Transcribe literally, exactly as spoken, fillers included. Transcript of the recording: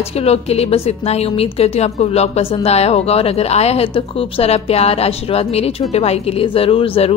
आज के व्लॉग के लिए बस इतना ही। उम्मीद करती हूँ आपको व्लॉग पसंद आया होगा और अगर आया है तो खूब सारा प्यार आशीर्वाद मेरे छोटे भाई के लिए ज़रूर ज़रूर।